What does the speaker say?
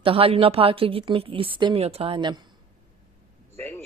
Daha Luna Park'a gitmek istemiyor tanem. Ben.